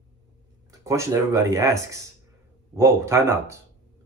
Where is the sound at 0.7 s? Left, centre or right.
Centre.